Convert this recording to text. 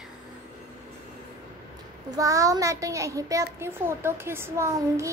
वाह, मैं तो यहीं पे अपनी फ़ोटो खिंचवाऊंगी।